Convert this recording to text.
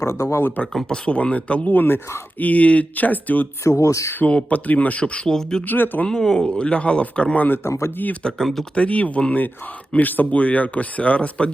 Продавали прокомпасовані талони. І часть от цього, що потрібно, щоб йшло в бюджет, воно лягало в кармани там водіїв та кондукторів, вони між собою якось розподіляли.